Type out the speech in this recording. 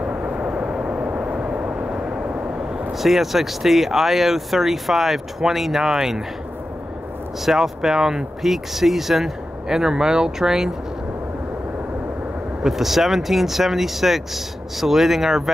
CSXT IO 3529, southbound peak season intermodal train with the 1776 saluting our